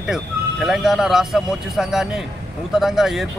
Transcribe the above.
తెలంగాణ రాష్ట్ర మోచి సంఘాన్ని నూతనంగా